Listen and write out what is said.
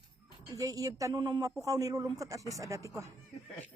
Ijay iyag tanunom mapukaw ni lulumkat at least adati ko.